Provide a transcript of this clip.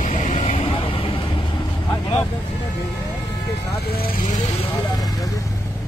Emergency में भेज रहे हैं, इनके साथ।